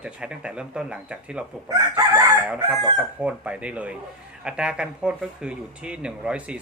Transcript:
จะใช้ตั้งแต่เริ่มต้นหลังจากที่เราปลูกประมาณ 7 วันแล้วนะครับ เราก็พ่นไปได้เลย อัตราการพ่นก็คืออยู่ที่ 100 ซี